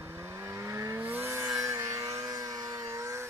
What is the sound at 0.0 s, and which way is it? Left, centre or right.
Vehicle, right.